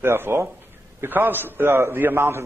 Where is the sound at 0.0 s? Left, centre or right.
Right.